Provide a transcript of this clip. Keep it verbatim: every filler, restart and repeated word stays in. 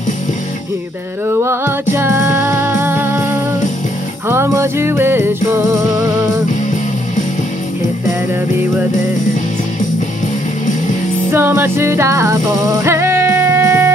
You better watch out on what you wish for. It better be worth it. So much to die for. Hey.